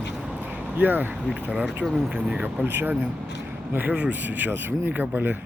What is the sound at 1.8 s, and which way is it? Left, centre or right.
Speech, centre.